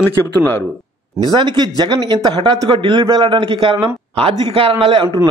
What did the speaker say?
అని చెబుతున్నారు. నిజానికి జగన్ ఇంత హఠాత్తుగా ఢిల్లీ వెళ్లడానికి కారణం ఆర్థిక కారణాలే అంటున్నారు.